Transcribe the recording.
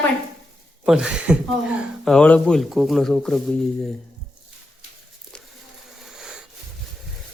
પણ હવે બોલ, કોકનો છોકરો બીજી જાય.